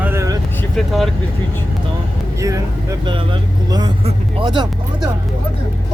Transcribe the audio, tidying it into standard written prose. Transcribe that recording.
Devret. Şifre Tarık 123. Tamam. Girin hep beraber kullanalım. Adem, Adem, Adem.